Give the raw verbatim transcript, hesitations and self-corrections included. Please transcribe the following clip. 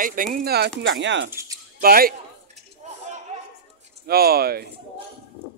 Đánh uh, trung đẳng nhá. Bảy. Rồi.